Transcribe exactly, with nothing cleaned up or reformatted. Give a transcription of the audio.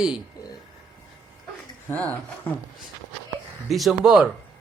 হ্যাঁ, ডিসেম্বর।